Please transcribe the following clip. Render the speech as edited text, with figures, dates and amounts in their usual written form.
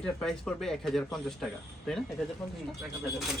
এটার প্রাইস পড়বে 1050 টাকা, তাই না? 1050 টাকা, 1050।